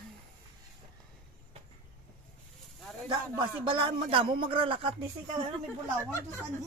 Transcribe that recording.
Da, basi bala madamo magralakat di si kaya may bulawan to sa.